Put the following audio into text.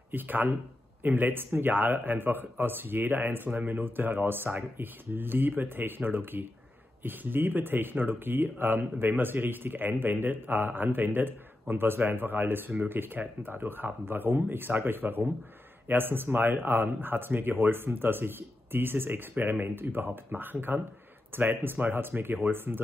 Ich kann im letzten Jahr einfach aus jeder einzelnen Minute heraus sagen, ich liebe Technologie. Ich liebe Technologie, wenn man sie richtig anwendet und was wir einfach alles für Möglichkeiten dadurch haben. Warum? Ich sage euch warum. Erstens mal hat es mir geholfen, dass ich dieses Experiment überhaupt machen kann. Zweitens mal hat es mir geholfen,